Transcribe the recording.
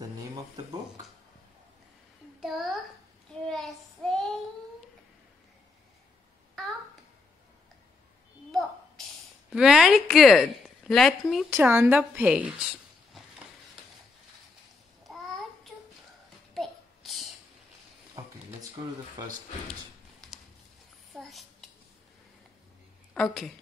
The name of the book? The Dressing Up Box. Very good. Let me turn the page. Third page. Okay, let's go to the first page. First. Okay.